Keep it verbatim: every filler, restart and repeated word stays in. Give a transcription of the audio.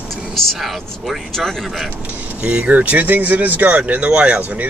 In the South? What are you talking about? He grew two things in his garden in the White House when he